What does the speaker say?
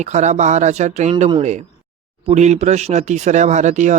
खराब आहाराच्या ट्रेंडमुळे. पुढील प्रश्न, तिसऱ्या भारतीय.